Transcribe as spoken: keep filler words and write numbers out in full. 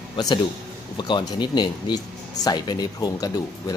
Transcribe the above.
วัสดุอุปกรณ์ชนิดหนึ่งที่ใส่ไปในโพรงกระดูกเวลา